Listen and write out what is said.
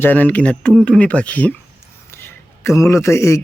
জানেন কিনা টুনটুনি পাখি। তো মূলত এই।